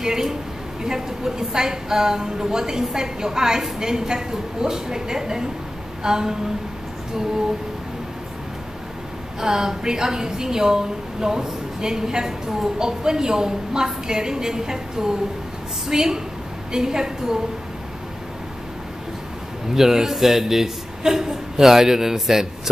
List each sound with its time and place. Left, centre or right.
0.0 s a woman's voice: centre
9.4 s a woman's voice: centre
19.7 s a man's voice: centre